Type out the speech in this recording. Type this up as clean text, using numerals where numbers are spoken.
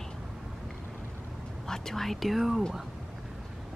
What do I do?